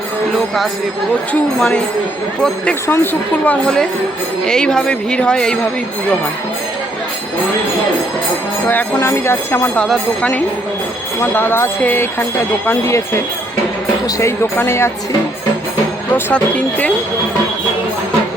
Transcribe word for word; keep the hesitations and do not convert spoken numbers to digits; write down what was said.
লোক আসবে প্রচুর, মানে প্রত্যেক সোম শুক্রবার হলে এইভাবে ভিড় হয়, এইভাবেই পুজো হয়। তো এখন আমি যাচ্ছি আমার দাদার দোকানে। আমার দাদা আছে এখানটায়, দোকান দিয়েছে, তো সেই দোকানে যাচ্ছি প্রসাদ কিনতে।